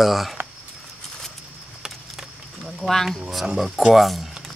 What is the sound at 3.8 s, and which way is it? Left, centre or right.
Speech, centre.